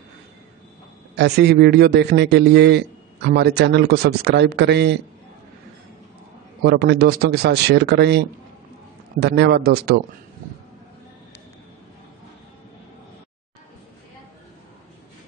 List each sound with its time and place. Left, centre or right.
1.1 s a man's voice: right
6.6 s a man's voice: right